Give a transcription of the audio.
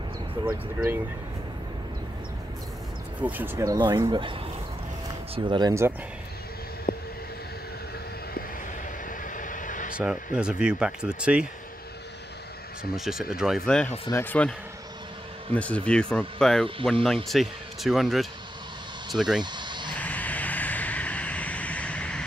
To the right of the green. Fortunate to get a line, but see where that ends up. So there's a view back to the tee. Someone's just hit the drive there off the next one. And this is a view from about 190, 200 to the green.